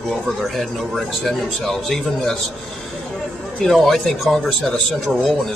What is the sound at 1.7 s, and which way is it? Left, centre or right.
Speech, centre.